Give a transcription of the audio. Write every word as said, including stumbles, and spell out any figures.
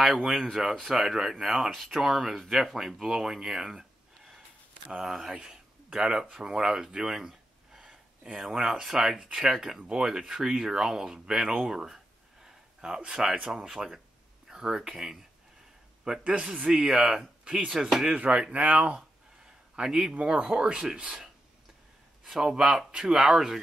High winds outside right now. A storm is definitely blowing in. Uh, I got up from what I was doing and went outside to check, and boy, the trees are almost bent over outside. It's almost like a hurricane. But this is the uh, piece as it is right now. I need more horses. So about two hours ago,